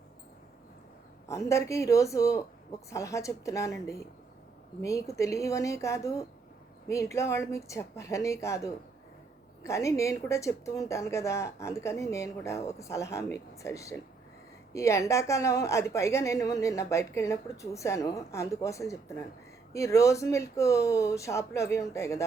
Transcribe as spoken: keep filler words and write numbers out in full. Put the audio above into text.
అందరికీ ఈరోజు ఒక సలహా చెప్తున్నానండి. మీకు తెలియవనే కాదు, మీ ఇంట్లో వాళ్ళు మీకు చెప్పరని కాదు, కానీ నేను కూడా చెప్తూ ఉంటాను కదా, అందుకని నేను కూడా ఒక సలహా మీకు సజెషన్. ఈ ఎండాకాలం అది పైగా నేను నిన్న బయటకు వెళ్ళినప్పుడు చూశాను, అందుకోసం చెప్తున్నాను. ఈ రోజ్ మిల్క్ షాపులు అవి ఉంటాయి కదా.